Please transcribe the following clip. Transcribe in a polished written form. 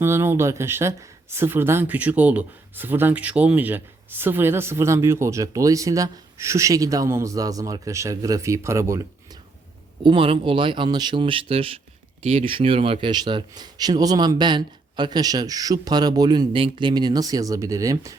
Ne oldu arkadaşlar? Sıfırdan küçük oldu. Sıfırdan küçük olmayacak. Sıfır ya da sıfırdan büyük olacak. Dolayısıyla şu şekilde almamız lazım arkadaşlar grafiği, parabolü. Umarım olay anlaşılmıştır diye düşünüyorum arkadaşlar. Şimdi o zaman ben arkadaşlar şu parabolün denklemini nasıl yazabilirim?